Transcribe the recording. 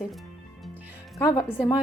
Кава займає.